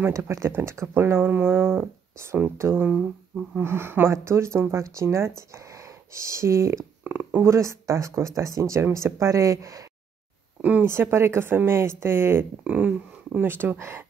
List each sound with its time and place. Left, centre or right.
0.1 s speech: right
0.5 s speech: right
2.5 s speech: right
10.6 s speech: right
10.9 s speech: right
12.6 s speech: centre
13.4 s speech: right